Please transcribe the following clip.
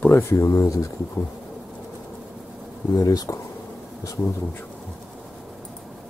Отправь ее на этот, как его, нарезку. Посмотрим, что.